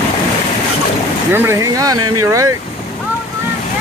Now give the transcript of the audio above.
Remember to hang on, Emmy, right?